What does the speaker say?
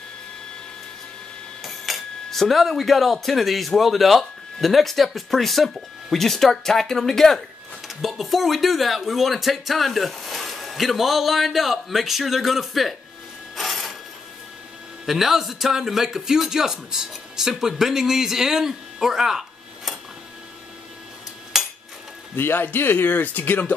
So now that we got all 10 of these welded up, the next step is pretty simple. We just start tacking them together. But before we do that, we want to take time to get them all lined up, make sure they're going to fit. And now's the time to make a few adjustments, simply bending these in or out. The idea here is to get them to